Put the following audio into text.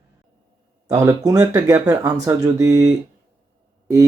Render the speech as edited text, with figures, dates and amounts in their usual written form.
তাহলে কোনো একটা গ্যাপের আনসার যদি এই